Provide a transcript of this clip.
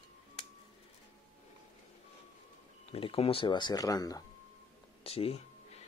Mire cómo se va cerrando, ¿sí?